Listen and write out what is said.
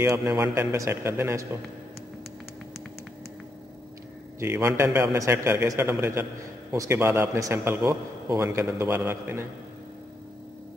आपने 110 पे सेट कर देना है इसको जी। 110 पे आपने सेट करके इसका टेम्परेचर, उसके बाद आपने सैंपल को ओवन के अंदर दोबारा रख देना है।